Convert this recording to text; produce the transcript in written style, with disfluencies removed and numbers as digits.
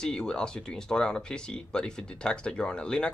It would ask you to install it on a PC, but if it detects that you're on a Linux,